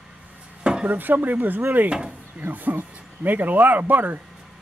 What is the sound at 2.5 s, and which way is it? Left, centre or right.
Speech, right.